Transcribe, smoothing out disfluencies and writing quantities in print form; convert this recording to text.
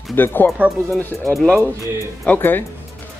The court purples and the lows? Yeah. Okay.